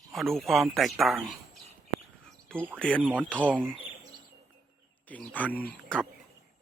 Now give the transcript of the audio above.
มาดูความแตกต่าง ทุเรียนหมอนทอง กิ่งพันธุ์กับ